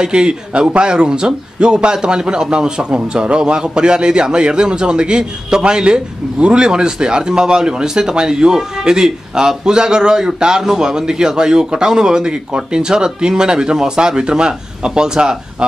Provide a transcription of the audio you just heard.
केही उपायहरू हुन्छन्, यो उपाय तपाईँले पनि अपनाउन सक्नुहुन्छ। र उहाँको परिवारले यदि हामीलाई हेर्दै हुनुहुन्छ भनेदेखि तपाईँले गुरुले भने जस्तै, आरती बाबाले भने जस्तै तपाईँले यो यदि पूजा गरेर यो टार्नु भयो भनेदेखि अथवा यो कटाउनु भयो भनेदेखि कटिन्छ र 3 महिनाभित्रमा असारभित्रमा पल्सा।